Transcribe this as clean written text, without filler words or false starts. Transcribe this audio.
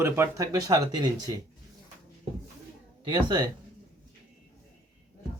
উপরে পার্ট থাকবে 3.5 ইঞ্চি, ঠিক আছে।